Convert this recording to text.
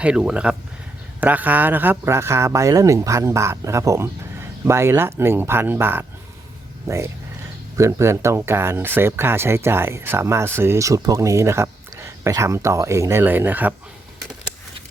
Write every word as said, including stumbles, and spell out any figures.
ให้ดูนะครับ ราคานะครับ ราคาใบละ หนึ่งพัน บาทนะครับผม ใบละ หนึ่งพัน บาท นี่ เพื่อนๆต้องการ save ค่าใช้จ่าย สามารถซื้อชุดพวกนี้นะครับ ไปทำต่อเองได้เลยนะครับ